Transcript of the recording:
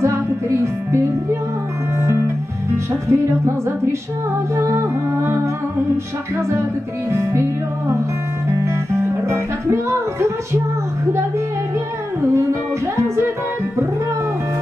Назад и три вперед, шаг вперед, назад три шага, шаг назад и три вперед. Рот как мед, в очах доверие, но уже взлетает брод.